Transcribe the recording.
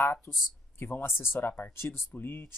Que vão assessorar partidos políticos.